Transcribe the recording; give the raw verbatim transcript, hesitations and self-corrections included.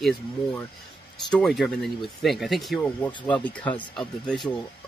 Is more story-driven than you would think. I think Hero works well because of the visual.